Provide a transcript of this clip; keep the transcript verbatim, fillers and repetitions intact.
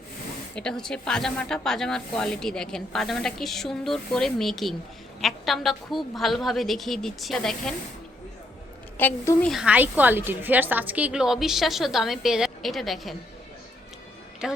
এটা হচ্ছে পাজামাটা, পাজামার কোয়ালিটি দেখেন, পাজামাটা কি সুন্দর করে মেকিং। একটা আমরা খুব ভালোভাবে দেখিয়ে দিচ্ছি, দেখেন একদমই হাই কোয়ালিটির ভিউয়ার্স। আজকে এগুলো অবিশ্বাস্য দামে পেয়ে যায়। এটা দেখেন, এটা।